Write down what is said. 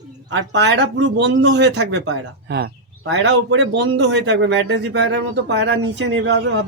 আর পায়রা পুরো বন্ধ হয়ে থাকবে পায়রা। হ্যাঁ। পায়রা উপরে বন্ধ হয়ে থাকবে, ম্যাড্রাসি পায়রার মতো পায়রা নিচে নেমে আসবে।